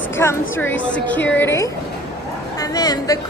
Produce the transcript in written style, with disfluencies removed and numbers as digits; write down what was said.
Come through security, and then the